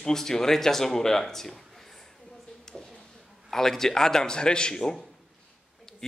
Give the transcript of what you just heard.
Spustil reťazovú reakciu. Ale kde Adam zhrešil,